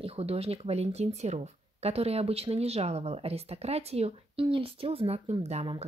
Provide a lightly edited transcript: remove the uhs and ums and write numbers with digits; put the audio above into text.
И художник Валентин Серов, который обычно не жаловал аристократию и не льстил знатным дамам.